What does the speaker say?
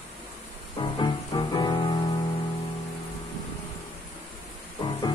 (no speech)